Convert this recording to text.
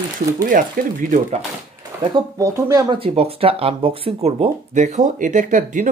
শুরু করি আজকের ভিডিওটা। দেখো, প্রথমে আমরা যে বক্সটা আনবক্সিং করব, দেখো এটা একটা ডিনো।